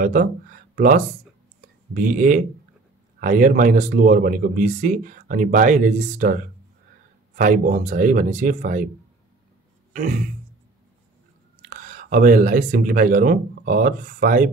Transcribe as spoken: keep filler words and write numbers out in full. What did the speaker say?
त plus V A higher minus lower भनेको BC अनि by resistor five ohm छ है, भनेपछि फाइभ। अब यसलाई सिम्प्लिफाई गरौँ। Or five.